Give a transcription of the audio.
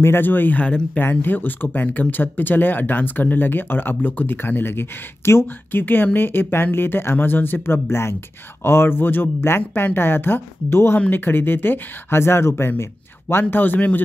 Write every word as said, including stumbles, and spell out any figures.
मेरा जो ये हैरम पैंट है उसको पहन के हम छत पे चले और डांस करने लगे और आप लोग को दिखाने लगे। क्यों? क्योंकि हमने ये पैंट लिए थे अमेज़न से पूरा ब्लैंक, और वो जो ब्लैंक पैंट आया था दो हमने खरीदे थे हज़ार रुपये में, वन थाउजेंड में मुझे।